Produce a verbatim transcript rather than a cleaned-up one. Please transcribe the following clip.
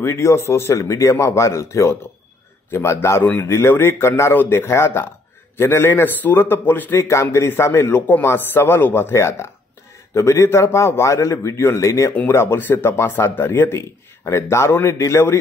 Video social મીડિયામાં viral થયો હતો, જેમાં દારૂની ડિલિવરી કરનારો દેખાયા હતા, જેને લઈને સુરત પોલીસની કામગીરી સામે લોકોમાં સવાલ ઉભા થયા હતા. તો બીજી તરફ આ વાયરલ વિડીયોને લઈને ઉમરા પોલીસે તપાસ હાથ ધરી હતી અને દારૂની ડિલિવરી.